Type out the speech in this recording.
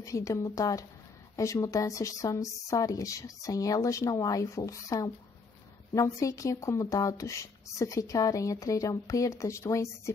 Vida mudar. As mudanças são necessárias, sem elas não há evolução. Não fiquem acomodados. Se ficarem, atrairão perdas, doenças e